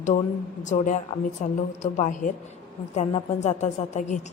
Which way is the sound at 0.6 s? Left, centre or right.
Left.